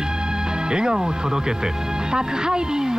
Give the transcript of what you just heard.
笑顔を届けて。宅配便。